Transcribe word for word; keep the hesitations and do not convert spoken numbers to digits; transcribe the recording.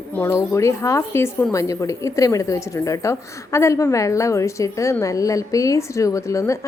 മുളക് പൊടി, half teaspoon മഞ്ഞൾപ്പൊടി ഇത്രയും എടുത്ത് വെച്ചിട്ടുണ്ട് കേട്ടോ. അതല്പം വെള്ളം ഒഴിച്ചിട്ട് നല്ല പേസ്റ്റ് രൂപത്തിലൊന്ന്.